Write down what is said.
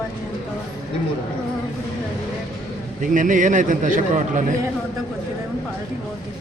ಅಂತ. ನಿಮ್ಮೂರು? ಈಗ ನಿನ್ನೆ ಏನಾಯ್ತಂತ ಅಶೋಕ ಹೋಟ್ಲಲ್ಲಿ? ಏನು ಅಂತ ಗೊತ್ತಿಲ್ಲ, ಒಂದು ಪಾರ್ಟಿಗೆ ಹೋಗಿದ್ದ.